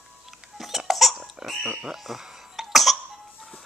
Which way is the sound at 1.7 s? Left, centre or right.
Centre.